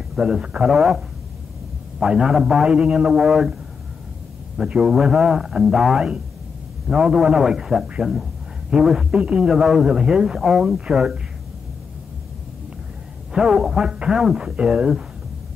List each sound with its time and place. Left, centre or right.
0.1 s a man's voice: centre
0.7 s a man's voice: centre
4.6 s a man's voice: centre
8.1 s a sound: centre
8.8 s a man's voice: centre
13.3 s a man's voice: centre